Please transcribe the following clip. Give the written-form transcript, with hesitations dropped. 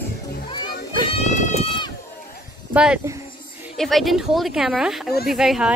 But if I didn't hold the camera, I would be very high.